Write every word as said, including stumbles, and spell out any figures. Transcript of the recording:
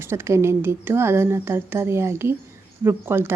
ಅಷ್ಟೊತ್ತಿಗೆ ನೆಂದಿತ್ತು. ಅದನ್ನು ತರ್ತರಿಯಾಗಿ ರುಬ್ಕೊಳ್ತಾ.